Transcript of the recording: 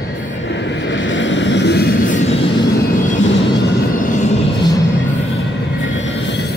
(no speech)